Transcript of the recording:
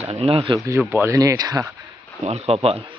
জানি না, কেউ কিছু বলেনি, এটা আমার কপাল।